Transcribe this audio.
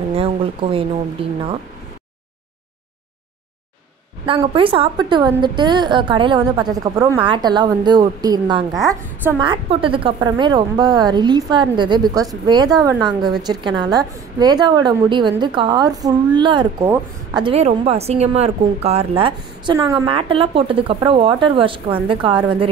உங்களுக்கும் வேணும் அப்படின்னா. நாங்கள் போய் சாப்பிட்டு வந்துட்டு கடையில் வந்து பார்த்ததுக்கப்புறம் மேட்டெல்லாம் வந்து ஒட்டியிருந்தாங்க. ஸோ மேட் போட்டதுக்கப்புறமே ரொம்ப ரிலீஃபாக இருந்தது. Because வேதாவை நாங்கள் வச்சுருக்கனால வேதாவோட முடி வந்து கார் ஃபுல்லாக இருக்கும், அதுவே ரொம்ப அசிங்கமாக இருக்கும் காரில். ஸோ நாங்கள் மேட்டெல்லாம் போட்டதுக்கப்புறம் வாட்டர் வாஷ்க்கு வந்து கார் வந்து.